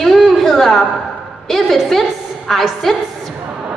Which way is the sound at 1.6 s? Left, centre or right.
Centre.